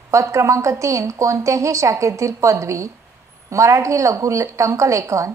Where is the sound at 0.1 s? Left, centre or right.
Right.